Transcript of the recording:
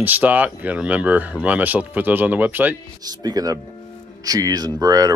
In stock. Gotta remind myself to put those on the website. Speaking of cheese and bread or